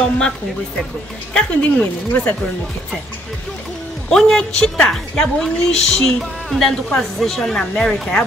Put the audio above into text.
Ọma kungwesego kakụ ndị nwere nwesagoro n'okete onye chita ya bụ onye isi ndị Ndokwa Association na America ya.